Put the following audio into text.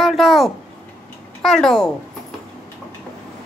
Aldo! Aldo!